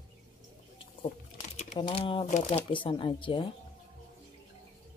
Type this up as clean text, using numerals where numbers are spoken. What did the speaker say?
Cukup, karena buat lapisan aja.